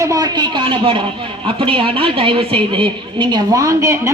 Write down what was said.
வாழ்க்கை காணப்படும். அப்படியானால் தயவு செய்து நீங்க வாங்க.